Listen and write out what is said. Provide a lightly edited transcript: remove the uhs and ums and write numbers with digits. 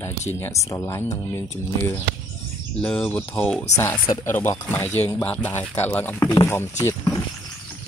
ដែលជាអ្នកស្រឡាញ់និងមានជំនឿលើវត្ថុស័ក្តិសិទ្ធិរបស់ខ្មែរយើងបាទដែលកើតឡើងអំពីធម្មជាតិ។